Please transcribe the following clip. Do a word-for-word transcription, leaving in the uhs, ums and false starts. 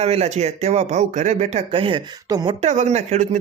આવેલા છે તેવા ભાવ ઘરે બેઠા કહે તો મોટા ભાગના ખેડૂત.